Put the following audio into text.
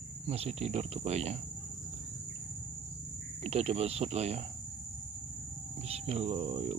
Masih tidur tupainya. Kita coba shoot lah ya. Bismillahirrahmanirrahim.